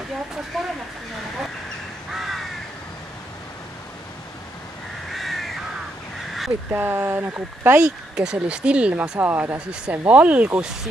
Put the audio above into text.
Ja hakkas paremaks minema. Soovite nagu päikeselist ilma saada, siis see valgus.